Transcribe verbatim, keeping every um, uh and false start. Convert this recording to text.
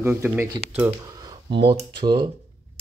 Going to make it to mode two.